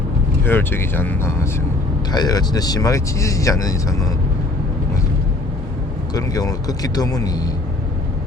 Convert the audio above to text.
효율적이지 않나 생각. 타이어가 진짜 심하게 찢어지지 않는 이상은 그런 경우는 극히 드무니.